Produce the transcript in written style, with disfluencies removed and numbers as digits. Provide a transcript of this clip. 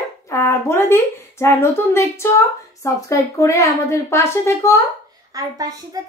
আর বলে দিই, যারা নতুন দেখছো সাবস্ক্রাইব করে আমাদের পাশে থেকো, আর পাশে।